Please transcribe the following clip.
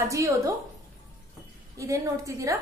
ಅಜಿಯೋದು ಇದೇನ್ ನೋಡ್ತಿದ್ದೀರಾ?